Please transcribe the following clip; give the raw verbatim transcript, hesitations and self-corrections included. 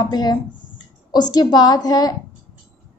पे है। उसके बाद है।